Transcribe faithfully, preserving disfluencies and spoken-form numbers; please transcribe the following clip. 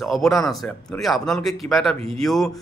অৱদান আছে। গতিকে আপোনালোকে কিবা এটা ভিডিঅ'।